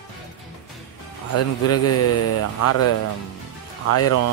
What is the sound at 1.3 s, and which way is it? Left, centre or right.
Speech, left.